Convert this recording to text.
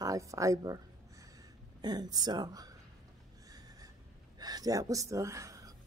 High fiber. And so that was the